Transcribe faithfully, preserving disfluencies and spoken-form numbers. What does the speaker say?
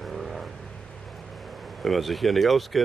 Wenn man sich hier nicht auskennt.